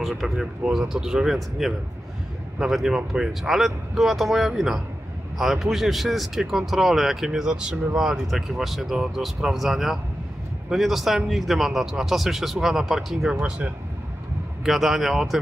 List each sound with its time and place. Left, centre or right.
0.2 s speech: centre
14.6 s speech: centre